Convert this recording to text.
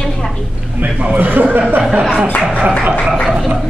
Happy. I'll make my way.